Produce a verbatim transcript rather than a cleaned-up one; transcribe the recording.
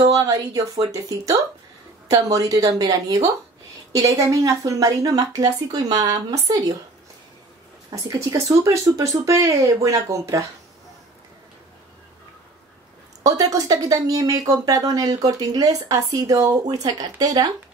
Amarillo fuertecito, tan bonito y tan veraniego. Y le hay también azul marino más clásico y más, más serio. Así que, chicas, súper, súper, súper buena compra. Otra cosita que también me he comprado en el Corte Inglés ha sido esta cartera.